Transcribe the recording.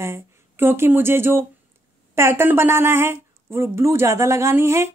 क्योंकि मुझे जो पैटर्न बनाना है वो ब्लू ज़्यादा लगानी है।